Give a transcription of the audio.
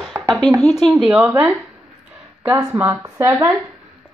I've been heating the oven, gas mark 7.